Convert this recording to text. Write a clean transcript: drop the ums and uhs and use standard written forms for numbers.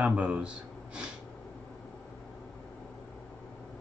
Combos.